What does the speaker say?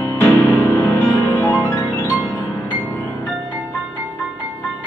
(no speech)